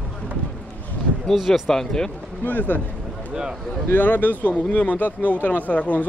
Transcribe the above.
Nu-s gestante. Nu gestante. Eu am luat pentru somul, nu i-am montat, nu au avut rămas acolo în zonă.